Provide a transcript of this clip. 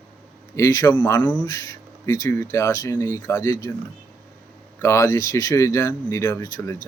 এইসব মানুষ পৃথিবীতে আসেন এই কাজের জন্য। কাজ শেষ হয়ে যান, নীরবে চলে যান।